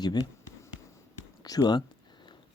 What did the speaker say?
Gibi şu an.